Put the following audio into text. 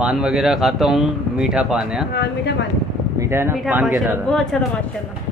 पान वगैरह खाता हूँ, मीठा पान है। हाँ मीठा पान, मीठा है ना? पान कैसा था? बहुत अच्छा था माशाल्लाह।